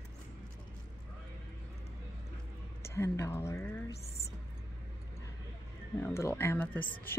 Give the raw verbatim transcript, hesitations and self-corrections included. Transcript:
ten dollars. A little amethyst.